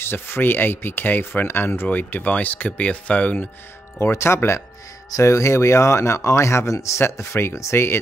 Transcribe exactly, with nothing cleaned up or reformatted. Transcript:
Is a free A P K for an Android device, could be a phone or a tablet. So here we are. Now I haven't set the frequency.